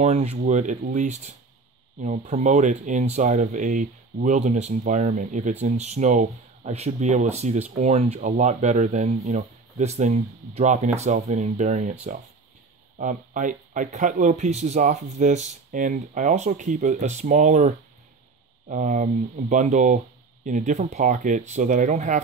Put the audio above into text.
Orange would at least, promote it inside of a wilderness environment. If it's in snow, I should be able to see this orange a lot better than, this thing dropping itself in and burying itself. I cut little pieces off of this, and I also keep a smaller bundle in a different pocket so that I don't have